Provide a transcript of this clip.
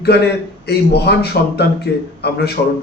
বিজ্ঞানের এই মহান সন্তানকে আমরা স্মরণ।